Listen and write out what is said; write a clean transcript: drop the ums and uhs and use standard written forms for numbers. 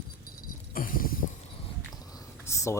สวั